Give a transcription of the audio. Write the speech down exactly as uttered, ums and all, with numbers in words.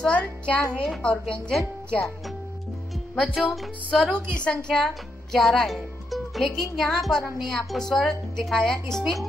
स्वर क्या है और व्यंजन क्या है? बच्चों, स्वरों की संख्या ग्यारह है, लेकिन यहाँ पर हमने आपको स्वर दिखाया, इसमें।